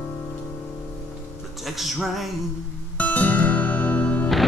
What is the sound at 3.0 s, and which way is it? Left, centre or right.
Music, left.